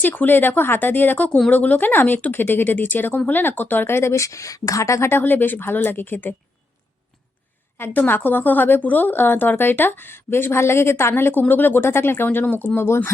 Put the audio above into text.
খুলে দেখো হাতা দিয়ে দেখো কুমড়োগুলোকে না আমি একটু ঘেটে ঘেটে দিচ্ছি। এরকম হলে না তরকারিটা বেশ ঘাটা ঘাটা হলে বেশ ভালো লাগে খেতে, একদম মাখো মাখো হবে পুরো তরকারিটা, বেশ ভালো লাগে। তা নাহলে কুমড়োগুলো গোটা থাকলে কেমন যেন।